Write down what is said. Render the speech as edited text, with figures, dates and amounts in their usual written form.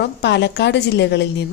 പാലക്കാട് ജില്ലകളിൽ നിന്നും.